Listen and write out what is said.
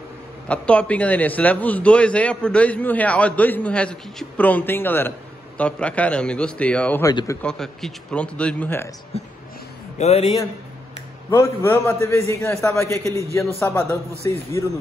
Tá top, hein, galerinha? Você leva os dois aí, ó, por R$ 2.000. Ó, R$ 2.000 o kit pronto, hein, galera? Top pra caramba, hein? Gostei. Ó, o Roger, depois coloca kit pronto, R$ 2.000. Galerinha, vamos que vamos. A TVzinha que nós estava aqui aquele dia no sabadão que vocês viram no